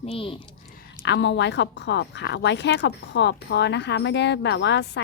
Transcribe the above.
นี่ เอามาไว้ขอบๆค่ะ ไว้แค่ขอบๆพอนะคะ ไม่ได้แบบว่าใส่